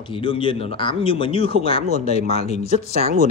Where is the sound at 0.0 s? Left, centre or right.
Centre.